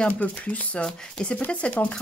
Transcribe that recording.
Un peu plus. Et c'est peut-être cet ancrage.